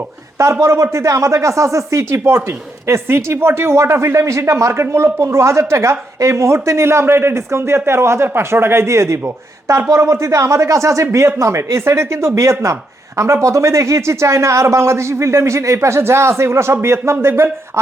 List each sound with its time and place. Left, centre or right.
0.6 s speech: right